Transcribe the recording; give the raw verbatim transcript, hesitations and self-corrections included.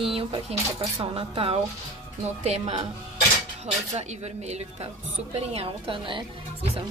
Pra quem quer passar o Natal no tema rosa e vermelho, que tá super em alta, né? Se você não